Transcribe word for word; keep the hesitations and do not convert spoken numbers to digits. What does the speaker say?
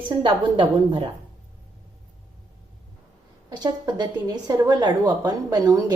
बेसन दाबून दाबून भरा. अशाच पद्धतीने सर्व लाडू आपण बनवून.